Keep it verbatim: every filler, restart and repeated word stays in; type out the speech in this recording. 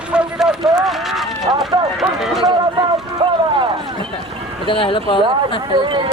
Ito na, hello po.